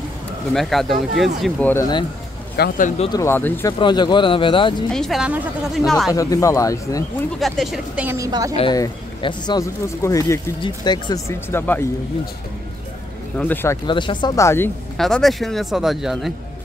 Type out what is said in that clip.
Do Mercadão aqui antes de ir embora, né? O carro tá ali do outro lado. A gente vai pra onde agora, na verdade? A gente vai lá no JJ Embalagem. JJ Embalagens, né? O único lugar Teixeira que tem a minha embalagem é. Essas são as últimas correrias aqui de Texas City da Bahia, gente. Não deixar aqui, vai deixar saudade, hein? Já tá deixando minha saudade já, né?